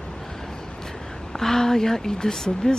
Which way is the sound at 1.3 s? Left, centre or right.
Centre.